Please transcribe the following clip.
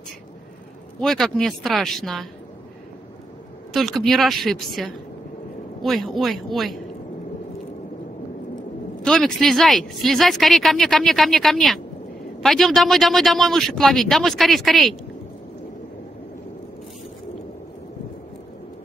Ой, как мне страшно. Только б не расшибся. Ой, ой, ой. Томик, слезай, слезай скорее ко мне, ко мне, ко мне, ко мне. Пойдем домой, домой, домой мышек ловить. Домой скорей, скорей.